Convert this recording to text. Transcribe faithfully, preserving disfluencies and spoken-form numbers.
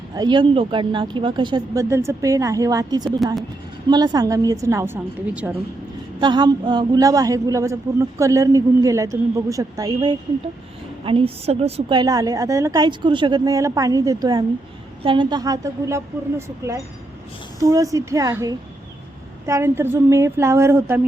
Young लोकांना किंवा कशाबद्दलचं pen आहे, वातीचं दुकान आहे, मला सांगा, मी याचं नाव सांगते विचारून. तर हा अ, गुलाब आहे, गुलाबाचा पूर्ण कलर निघून गेला आहे, तुम्ही बघू शकता. इवा एक मिनटं. आणि सगळं सुकायला आलं आहे. आता याला काहीच करू शकत नाही, याला पाणी देतो आहे आम्ही. त्यानंतर हा तर गुलाब पूर्ण सुकला आहे. तुळस इथे आहे. त्यानंतर जो मे फ्लावर होता मी.